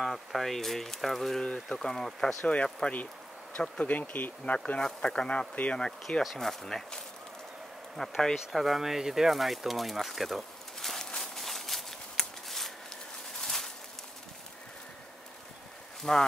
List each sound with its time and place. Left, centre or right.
0.0 s speech: centre
1.4 s speech: centre
1.8 s speech: centre
2.4 s speech: left
3.8 s speech: left
4.8 s speech: centre
11.1 s a sound: centre
16.0 s speech: centre